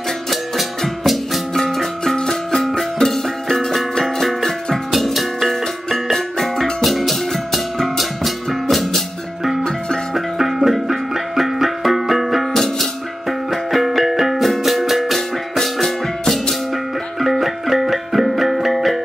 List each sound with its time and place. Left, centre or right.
0.3 s music: centre
4.4 s music: centre
4.9 s music: centre
6.1 s music: centre
6.6 s music: centre
10.1 s music: centre
12.5 s music: centre